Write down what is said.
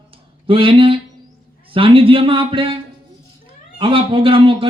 તો એને સાનિધ્યમાં આપણે આવા પ્રોગ્રામો.